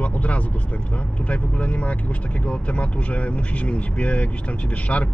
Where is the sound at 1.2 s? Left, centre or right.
Left.